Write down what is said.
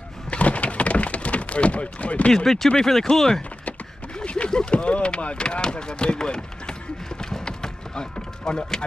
He's bit too big for the cooler. Oh my gosh, that's a big one. On the,